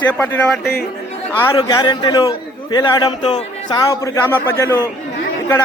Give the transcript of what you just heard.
చేపట్టినటువంటి 6 గ్యారెంటీలు ఫెయిల్ అవడంతో సావాపూర్ గ్రామ ప్రజలు ఇక్కడ.